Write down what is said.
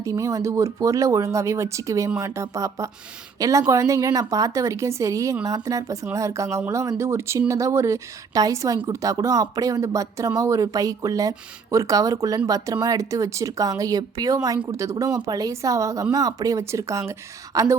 எல்லாத்தையுமே வந்து ஒரு பொருளை ஒழுங்காகவே வச்சிக்கவே மாட்டா பாப்பா. எல்லா குழந்தைங்களையும் நான் பார்த்த வரைக்கும் சரி, எங்கள் நாத்தனார் பசங்களாம் இருக்காங்க, அவங்களாம் வந்து ஒரு சின்னதாக ஒரு டாய்ஸ் வாங்கி கொடுத்தா கூட அப்படியே வந்து பத்திரமா ஒரு பைக்குள்ளே ஒரு கவருக்குள்ளேன்னு பத்திரமா எடுத்து வச்சுருக்காங்க. எப்பயோ வாங்கி கொடுத்தது கூட அவன் பழசாகாமல் அப்படியே வச்சுருக்காங்க. அந்த.